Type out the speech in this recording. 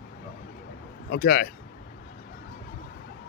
Okay.